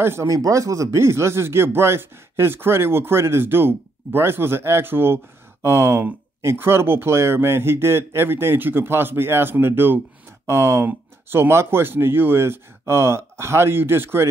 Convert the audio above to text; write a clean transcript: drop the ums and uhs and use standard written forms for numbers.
I mean, Bryce was a beast. Let's just give Bryce his credit where credit is due. Bryce was an actual incredible player, man. He did everything that you could possibly ask him to do. So my question to you is, how do you discredit